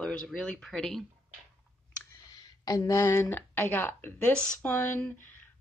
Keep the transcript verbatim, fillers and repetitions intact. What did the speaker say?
Is really pretty. And then I got this one.